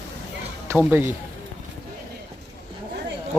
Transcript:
돔베기.